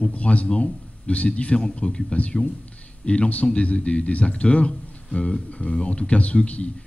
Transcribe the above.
Au croisement de ces différentes préoccupations, et l'ensemble des acteurs, en tout cas ceux qui